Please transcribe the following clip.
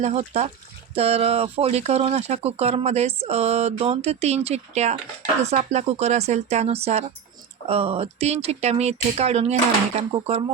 होता. तर फोडी करून अशा कुकरमध्येच 2 ते 3 शिट्ट्या, जसं आपला कुकर असेल त्यानुसार 3 शिट्ट्या मी इथे काढून घेणार आहे, कारण कुकर.